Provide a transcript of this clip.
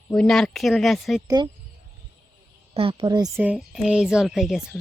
ওই নারকেল গাছ হইতে তারপর হয়েছে এই জলপাই গাছ।